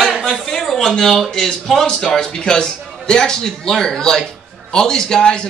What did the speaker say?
My favorite one, though, is Pawn Stars, because they actually learn. Like, all these guys in